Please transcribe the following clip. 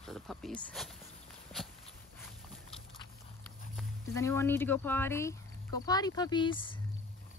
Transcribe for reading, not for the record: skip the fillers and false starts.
For the puppies. Does anyone need to go potty? Go potty, puppies.